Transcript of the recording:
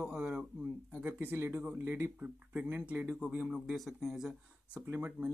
अगर किसी लेडी को, प्रेग्नेंट लेडी को भी हम लोग दे सकते हैं as a supplement.